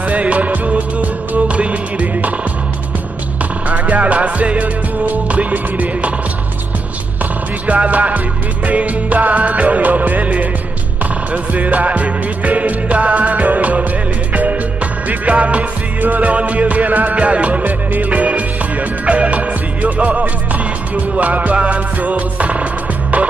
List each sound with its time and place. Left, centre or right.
0.0 s music: right
3.6 s music: right
7.6 s music: right
15.0 s music: right